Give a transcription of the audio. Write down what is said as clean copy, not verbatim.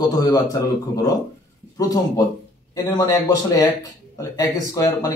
কত হবে বাচ্চারা লক্ষ্য করো, প্রথম পদ এন এর মানে 1 বসালে 1, তাহলে 1 স্কোয়ার মানে।